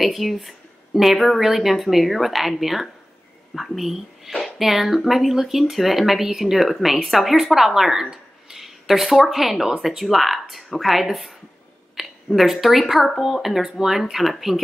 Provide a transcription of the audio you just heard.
If you've never really been familiar with Advent, like me, then maybe look into it and maybe you can do it with me. So here's what I learned. There's 4 candles that you light, okay? There's 3 purple and there's one kind of pink.